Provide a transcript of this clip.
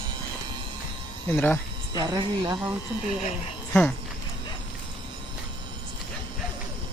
ఏంద్రా? కూర్చుంటే.